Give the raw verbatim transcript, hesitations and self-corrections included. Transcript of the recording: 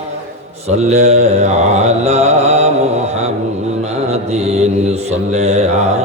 সাল্লি আলা মুহাম্মাদিন, সাল্লি।